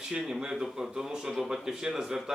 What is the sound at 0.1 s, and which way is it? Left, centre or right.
Speech, centre.